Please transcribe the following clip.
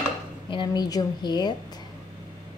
In a medium heat.